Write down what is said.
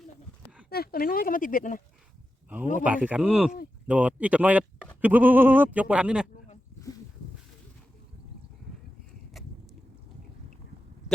นะ ตัวน้อยๆ ก็มาติดเบ็ดนะ เอา ปลาคือกัน โดดอีกจักหน่อยก็ ฮึบฮึบฮึบฮึบ ยกบ่ทันนี่นะ